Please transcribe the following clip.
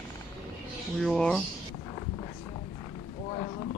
You are.